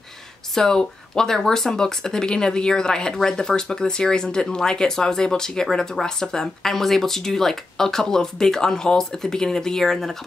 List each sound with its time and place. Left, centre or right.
0.6 s speech: centre